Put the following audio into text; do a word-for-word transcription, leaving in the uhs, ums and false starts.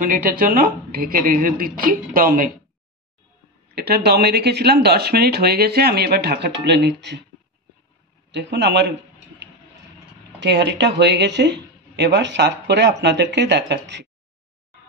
মিনিটের জন্য ঢেকে রেখে দিচ্ছি দমে। এটা দমে রেখেছিলাম, দশ মিনিট হয়ে গেছে। আমি এবার ঢাকা তুলে নিচ্ছি। দেখুন আমার তেহারিটা হয়ে গেছে। এবার সার্ভ করে আপনাদেরকে দেখাচ্ছি।